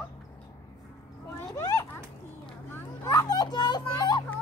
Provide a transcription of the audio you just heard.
Did it? Look at JC.